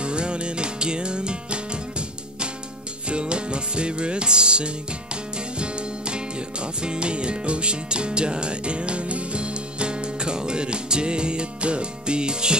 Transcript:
Around and again, fill up my favorite sink. You offer me an ocean to die in. Call it a day at the beach.